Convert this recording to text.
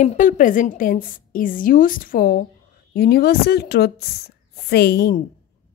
Simple present tense is used for universal truths saying.